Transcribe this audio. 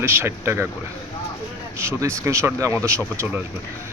60 টাকা করে। শুধু স্ক্রিনশট দিয়ে আমাদের শপে চলে আসবেন।